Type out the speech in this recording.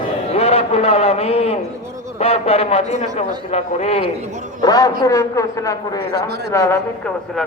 ইয়া রাব্বুল আলামিন, তাড়াতাড়ি মদিনাকে ওসিলা করে, রাসূলকে ওসিলা করে, রাহমাতুল আলামিনকে ওসিলা।